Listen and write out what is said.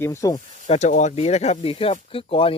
กิมซุงก็จะออกดีนะครับ ดีครับ คือกอนี้